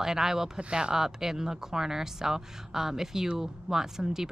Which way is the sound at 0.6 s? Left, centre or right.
Right.